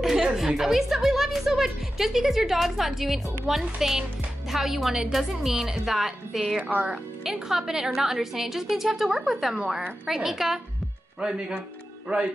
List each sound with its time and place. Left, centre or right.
0.0 s chuckle: centre
0.6 s a woman's voice: centre
12.1 s speech: right